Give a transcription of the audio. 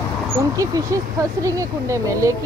उनकी फिशेस फंस रही हैं कुंडे में, लेकिन।